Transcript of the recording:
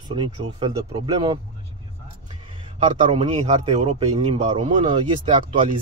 Niciun fel de problemă. Harta României, Harta Europei în limba română este actualizată.